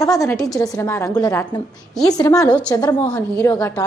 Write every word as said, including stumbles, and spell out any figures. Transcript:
తర్వాత నటించిన సినిమా రంగుల రాట్నం. ఈ సినిమాలో చంద్రమోహన్ హీరోగా.